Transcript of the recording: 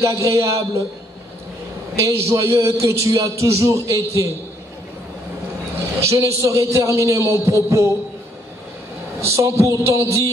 Agréable et joyeux que tu as toujours été. Je ne saurais terminer mon propos sans pourtant dire.